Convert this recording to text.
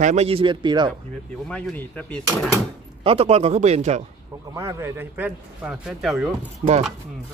ขายมา 21 ปีแล้ว ครับ 21 ปี ผมมาอยู่นี่แต่ปี 45 เอา แต่ก่อนก็คือบ่เห็นเจ้า ผมก็มาเลย แต่แฟนเจ้าอยู่ บ่